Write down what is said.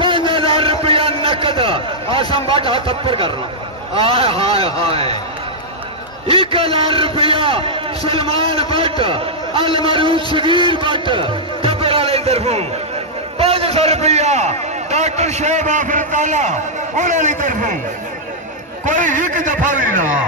5000 روپیہ نقد۔ عاصم بٹ ہتھ اپر کرنا۔ ہائے، ہائے، ہائے۔ 1000 روپیہ سلمان بٹ، المعروف صغیر بٹ، ٹبر والے طرفوں۔ 500 روپیہ ڈاکٹر شعیب آف رتالہ، انہاں نی طرفوں۔ کوئی ہک جپھا وی نہ۔